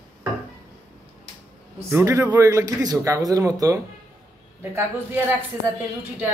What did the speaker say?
রুটির উপর এগুলো কি দিছো কাগজের মতো? কাগজ দিয়ে রাখছে যাতে রুটিটা।